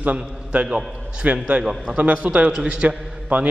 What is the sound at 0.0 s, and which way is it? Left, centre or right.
A man's voice, right.